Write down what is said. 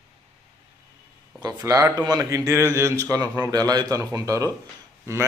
ఒక ఫ్లాట్ మనకి ఇంటీరియర్ చేయించుకోవాలనుకున్నప్పుడు ఎలా అయితే అనుకుంటారో.